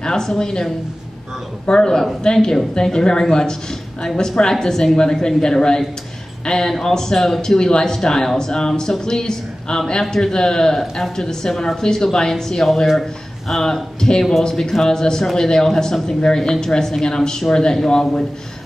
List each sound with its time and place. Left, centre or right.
0.0 s speech: centre
1.7 s a man's voice: centre